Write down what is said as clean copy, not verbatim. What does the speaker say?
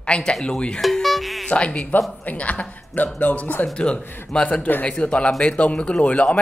Anh chạy lùi, sao anh bị vấp, anh ngã đập đầu xuống sân trường. Mà sân trường ngày xưa toàn làm bê tông, nó cứ lồi lõm.